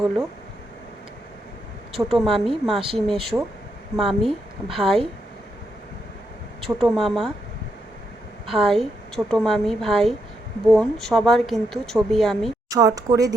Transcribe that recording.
হলো ছোটো মামি, মাসি, মেসো, মামি, ভাই, ছোটো মামা, ভাই, ছোটো মামি, ভাই, বোন, সবার কিন্তু ছবি আমি শর্ট করে।